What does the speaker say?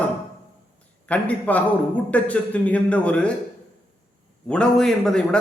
கண்டிப்பாக ஒரு ஊட்டச்சத்து மிகுந்த ஒரு உணவு என்பதை விட.